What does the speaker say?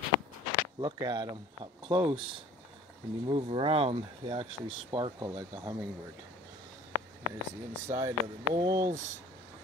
Look at them up close. When you move around, they actually sparkle like a hummingbird. There's the inside of the bowls.